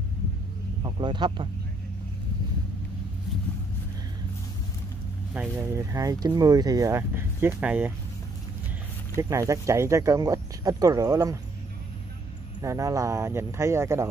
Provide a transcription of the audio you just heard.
Hột lôi thấp. Này 290 thì chiếc này chắc chạy chắc cũng ít có rửa lắm. Nên nó là nhìn thấy cái độ.